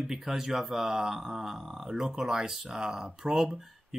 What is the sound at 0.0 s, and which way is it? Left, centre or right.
Speech, centre.